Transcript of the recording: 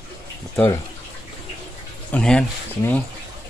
Betul. Ano yan? Ini.